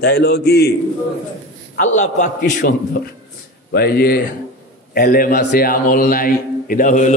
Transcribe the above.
তাইলো কি আল্লাহ পাক কি সুন্দর ভাই, যে এলেম আছে আমল নাই, এটা হইল।